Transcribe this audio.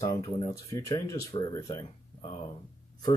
Time to announce a few changes for everything. First